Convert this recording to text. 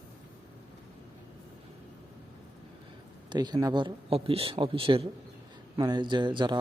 তো এখানে আবার অফিসের মানে যে যারা।